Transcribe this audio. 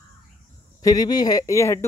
फिर भी ये हेड।